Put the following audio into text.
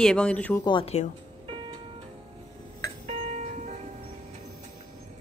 예방에도 좋을 것 같아요.